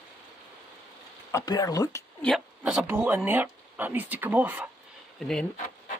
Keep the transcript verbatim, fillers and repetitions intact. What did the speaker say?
A better look. Yep, there's a bolt in there. That needs to come off. And then